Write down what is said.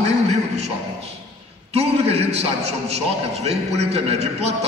Nenhum livro do Sócrates. Tudo que a gente sabe sobre Sócrates vem por intermédio de Platão.